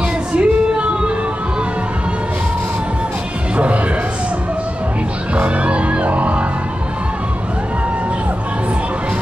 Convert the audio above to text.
Bien sûr. Russia.